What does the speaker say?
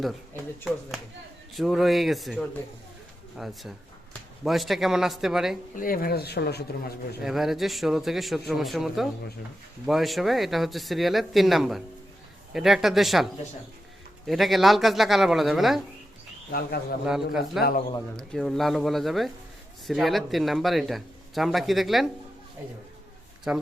এই যে চোর দেখেন। চুর হয়ে গেছে। চোর দেখেন। আচ্ছা, বয়সটা কেমন আসতে পারে? এভারেজ 16-17 মাস বয়স হবে। এভারেজে 16 থেকে 17 মাসের মতো বয়স হবে। বয়স হবে। এটা হচ্ছে সিরিয়ালের 3 নাম্বার। এটা একটা দেশাল। দেশাল। এটাকে লাল কাজলা কালার বলা যাবে না? লাল কাজলা। লাল কাজলা। লালও বলা যাবে। কেউ লালও বলা যাবে। সিরিয়ালের 3 নাম্বার এটা। চামড়া কি দেখলেন? এই যে ভাই। চামড়া।